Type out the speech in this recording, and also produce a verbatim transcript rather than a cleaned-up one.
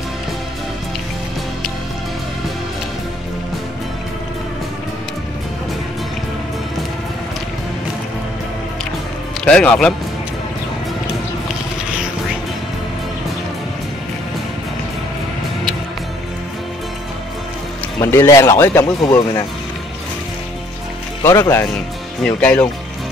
Khế ngọt lắm. Mình đi len lỏi trong cái khu vườn này nè, có rất là nhiều cây luôn.